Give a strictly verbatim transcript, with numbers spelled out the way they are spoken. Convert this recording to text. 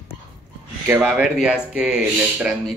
Que va a haber días que les transmito.